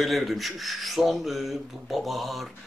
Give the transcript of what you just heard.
Söyleyebilirim. Şu son bu bahar,